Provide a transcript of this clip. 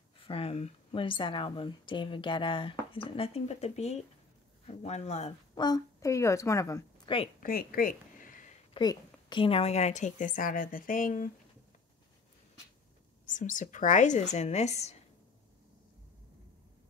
From, what is that album? David Guetta. Is it Nothing But the Beat? Or One Love? Well, there you go. It's one of them. Great, great, great, great. Okay, now we got to take this out of the thing. Some surprises in this.